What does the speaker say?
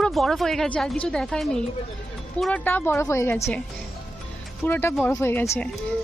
পুরো বরফ হয়ে গেছে, আর কিছু দেখাই নেই, পুরোটা বরফ হয়ে গেছে, পুরোটা বরফ হয়ে গেছে।